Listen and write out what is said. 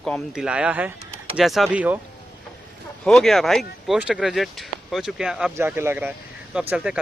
दिलाया है। जैसा भी हो गया भाई, पोस्ट ग्रेजुएट हो चुके हैं अब जाके लग रहा है। तो अब चलते।